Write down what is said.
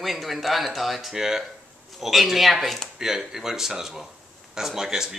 Wind when Diana died. Yeah. Although in the Abbey. Yeah, it won't sell as well. That's my guess.